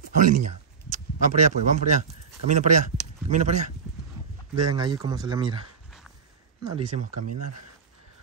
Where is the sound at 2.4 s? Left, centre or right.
Centre.